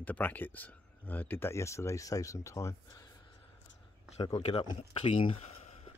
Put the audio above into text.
The brackets. I did that yesterday, save some time. So I've got to get up and clean.